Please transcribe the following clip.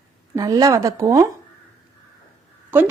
நல்லா வதக்குவோம். கொஞ்சம்.